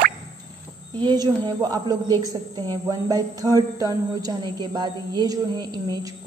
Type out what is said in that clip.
ये जो है वो आप लोग देख सकते हैं 1/3 टर्न हो जाने के बाद ये जो है इमेज।